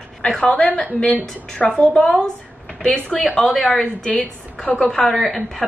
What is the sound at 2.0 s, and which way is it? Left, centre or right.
Speech, left.